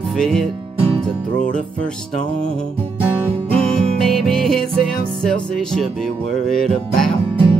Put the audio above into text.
Fit to throw the first stone. Maybe it's themselves they should be worried about.